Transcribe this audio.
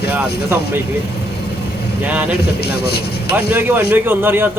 ഞാൻ അതിനെ സമ്മതിക്കണില്ല, ഞാൻ എടുത്തിട്ടില്ല പറഞ്ഞു. വന്നോക്കി വന്നോക്കി ഒന്നും അറിയാത്ത.